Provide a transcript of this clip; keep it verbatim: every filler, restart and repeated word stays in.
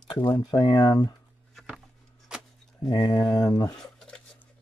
Cooling fan, and